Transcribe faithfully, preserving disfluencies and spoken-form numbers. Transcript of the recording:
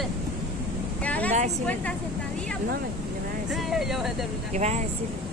Que haga cincuenta sentadillas. No, me le va a decir. Ya voy a terminar. ¿Qué vas a decir?